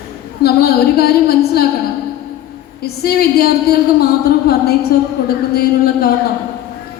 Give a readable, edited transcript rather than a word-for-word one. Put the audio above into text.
നമ്മൾ ഒരു കാര്യം മനസ്സിലാക്കണം, SC വിദ്യാർത്ഥികൾക്ക് മാത്രം ഫർണിച്ചർ കൊടുക്കുന്നതിനുള്ള കാരണം.